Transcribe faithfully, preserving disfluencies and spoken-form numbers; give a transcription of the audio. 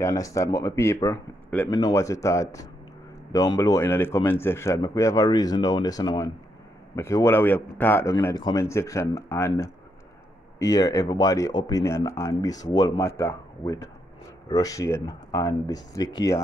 You understand? But my people, let me know what you thought down below in the comment section. Make we have a reason down there, man. Make you all we talk down in the comment section and hear everybody opinion on this whole matter with Rushane and this Slicky.